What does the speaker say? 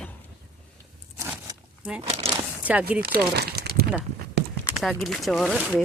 ചകിരിച്ചോറ് കണ്ടോ, ചകിരിച്ചോറ്.